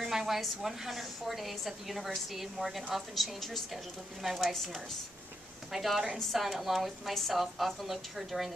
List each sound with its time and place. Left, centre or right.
0.0 s a woman's voice: centre
5.7 s a woman's voice: centre